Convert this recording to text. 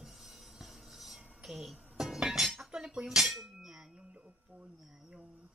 Okay. Actually po, yung loob niya, yung loob po niya, yung